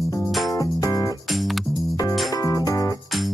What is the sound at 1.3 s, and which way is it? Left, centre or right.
Music, centre.